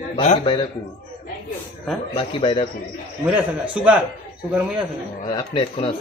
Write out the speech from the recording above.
বাকি বাইরা কু? হ্যাঁ? বাকি বাইরা কু? মরে আছে, সুগার, সুগার মরে আছে। আর আপনি এখন?